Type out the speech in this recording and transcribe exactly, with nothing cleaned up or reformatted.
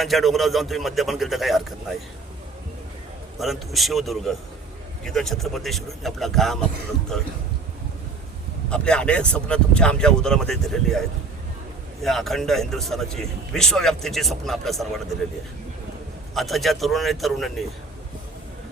त्यांच्या डोंगरावर जाऊन तुम्ही मद्यपान केलं तर काही हरकत नाही, परंतु शिवदुर्ग जिथं छत्रपती शिवरायांनी आपला घाम, आपलं रक्त, आपले अनेक स्वप्न तुमच्या आमच्या उदरामध्ये दिलेली आहेत. या अखंड हिंदुस्थानाची विश्वव्याप्तीची स्वप्न आपल्या सर्वांना दिलेली आहे. आताच्या तरुण आणि तरुणांनी.